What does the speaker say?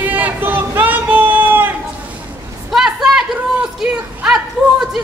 Домой! Спасать русских от Путина!